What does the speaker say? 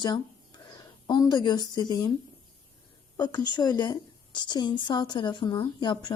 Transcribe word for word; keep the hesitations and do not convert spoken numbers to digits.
Onu da göstereyim. Bakın şöyle çiçeğin sağ tarafına yaprağı.